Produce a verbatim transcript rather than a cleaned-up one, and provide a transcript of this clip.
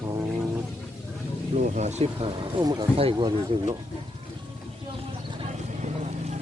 อ๋อ โลห้าสิบห้าโอ้มันก็ไข่กว่านี่ถึงเนาะ